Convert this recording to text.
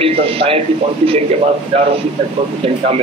संस्थाएं ऐसी कौन सी जिनके पास हजारों की सैकड़ों की संख्या में।